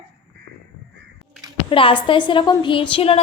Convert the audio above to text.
রাস্তায় সেরকম ভিড় ছিল না।